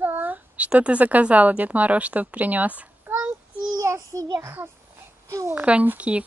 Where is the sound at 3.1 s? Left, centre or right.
Right.